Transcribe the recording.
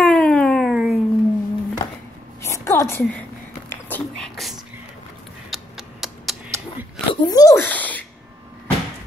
Skeleton T-Rex. Whoosh!